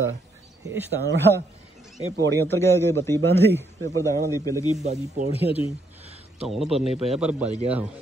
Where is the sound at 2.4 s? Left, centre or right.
Centre.